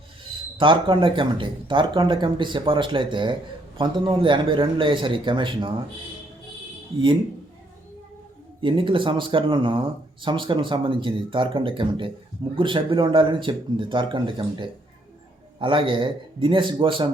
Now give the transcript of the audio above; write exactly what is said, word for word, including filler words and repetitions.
తార్కాండ committee తార్కాండ committee సిఫారసులు అయితే పంతొమ్మిది వందల ఎనభై రెండులో వేశారు ఈ కమిషను. ఎన్ ఎన్నికల సంస్కరణలను సంస్కరణకు సంబంధించింది తార్కండ కమిటీ. ముగ్గురు సభ్యులు ఉండాలని చెప్తుంది తార్కండ కమిటీ. అలాగే దినేష్ గోస్వామి.